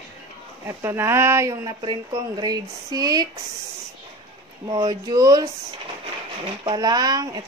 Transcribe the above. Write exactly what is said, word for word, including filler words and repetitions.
Ito na yung na-print kong grade six modules. Yan pa lang.